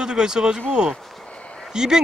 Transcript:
가 있어가지고 200.